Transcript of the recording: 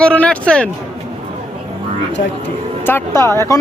গরু নিয়ে আসছেন? চারটা। এখন।